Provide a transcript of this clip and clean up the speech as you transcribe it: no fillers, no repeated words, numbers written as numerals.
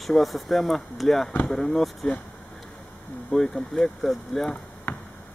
Система для переноски боєкомплекта для.